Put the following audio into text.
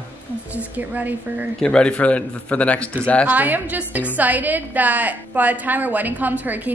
Let's just get ready for the next disaster. I am just excited that by the time our wedding comes, hurricane